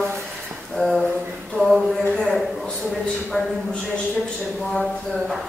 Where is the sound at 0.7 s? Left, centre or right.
Centre.